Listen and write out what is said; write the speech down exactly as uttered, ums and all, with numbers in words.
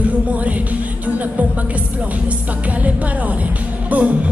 Il rumore di una bomba che esplode, spacca le parole. Boom.